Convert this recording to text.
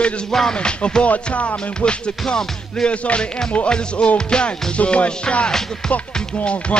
Greatest rhyming of all time and what's to come. Lyrics are the ammo of this old gun. So one shot, who the fuck you gon' run?